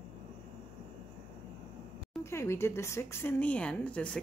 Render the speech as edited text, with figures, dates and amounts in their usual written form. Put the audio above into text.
Okay, we did the 6 in the end, the 6